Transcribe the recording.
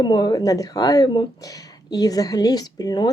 Надихаємо. І взагалі спільнота.